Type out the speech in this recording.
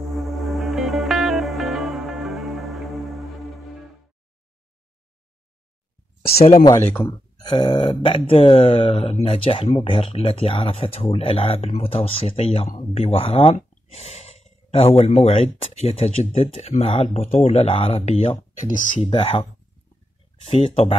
السلام عليكم. بعد النجاح المبهر التي عرفته الألعاب المتوسطية بوهران، هو الموعد يتجدد مع البطولة العربية للسباحة في طبعة.